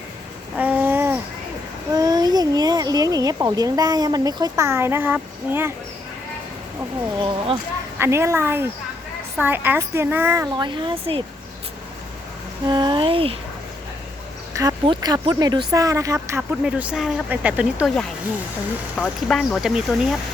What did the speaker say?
เออ เอ้ยอย่างเงี้ยเลี้ยงอย่างเงี้ยเป่าเลี้ยงได้นะมันไม่ค่อยตายนะครับ เนี่ย โอ้โห อันนี้อะไร ไซแอสเตียนา150เฮ้ย Caput Medusa นะครับ Caput Medusa นะครับแต่ตัวนี้ตัวใหญ่นี่ตัวนี้ต่อที่บ้านบอกจะมีตัวนี้ครับ